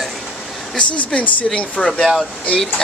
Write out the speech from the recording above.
This has been sitting for about 8